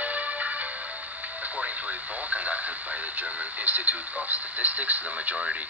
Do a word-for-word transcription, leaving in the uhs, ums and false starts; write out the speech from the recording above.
According to a poll conducted by the German Institute of Statistics, the majority